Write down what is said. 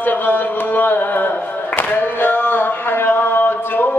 تغرى أن حياته.